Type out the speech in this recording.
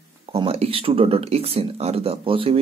comma x2 dot dot xn are the possible.